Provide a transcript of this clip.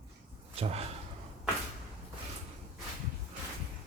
자.